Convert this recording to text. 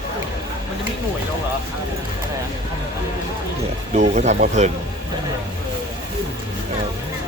มันจะไม่หน่วยลงเหรอ เนี่ยดูเขาทำก็เพลิน นะครับ